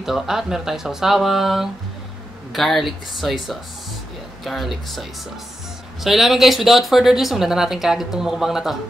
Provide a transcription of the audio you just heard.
Ito, at meron tayong sawsawang garlic soy sauce. Yan, garlic soy sauce. So yun lamang guys, without further ado, simulan na natin kagad itong mukbang na to.